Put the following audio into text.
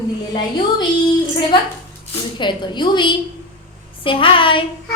दिलेला युवी, इकडे बघ, युवी खेळतो. युवी, से हाय.